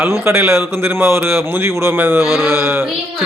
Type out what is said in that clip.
Salon கடையில் இருக்கும் தெரியுமா, ஒரு மூஞ்சிக்கு போடுவோமே அந்த ஒரு.